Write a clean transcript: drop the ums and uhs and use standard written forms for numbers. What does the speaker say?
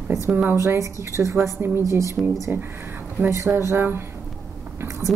powiedzmy małżeńskich czy z własnymi dziećmi, gdzie myślę, że z